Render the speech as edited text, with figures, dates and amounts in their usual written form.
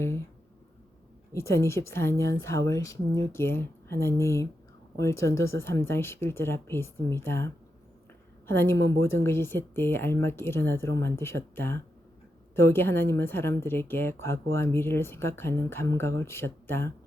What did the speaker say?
2024년 4월 16일 하나님, 오늘 전도서 3장 11절 앞에 있습니다. 하나님은 모든 것이 제때에 알맞게 일어나도록 만드셨다. 더욱이 하나님은 사람들에게 과거와 미래를 생각하는 감각을 주셨다.